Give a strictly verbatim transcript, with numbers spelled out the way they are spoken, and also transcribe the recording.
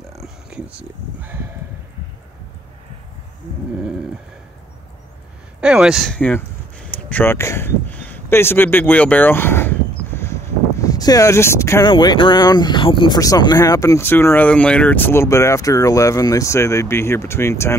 Can't see it. Uh, anyways, yeah, truck. Basically a big wheelbarrow. So yeah, just kind of waiting around, hoping for something to happen sooner rather than later. It's a little bit after eleven. They say they'd be here between ten.